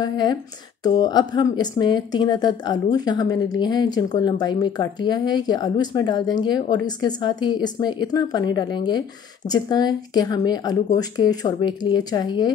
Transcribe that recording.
है। तो अब हम इसमें 3 अदद आलू यहाँ मैंने लिए हैं जिनको लंबाई में काट लिया है, ये आलू इसमें डाल देंगे और इसके साथ ही इसमें इतना पानी डालेंगे जितना कि हमें आलू गोश्त के शोरबे के लिए चाहिए।